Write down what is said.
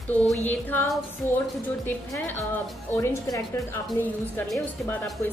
तो ये था फोर्थ जो टिप है, ऑरेंज करेक्टर आपने यूज़ कर लिया, उसके बाद आपको।